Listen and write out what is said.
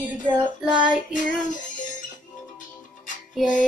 A girl like you. Yeah.